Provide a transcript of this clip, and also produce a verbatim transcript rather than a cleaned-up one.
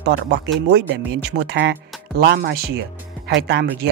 ទាត់របស់គេមួយដែលមានឈ្មោះថា La Masia ហើយតាមរយៈ។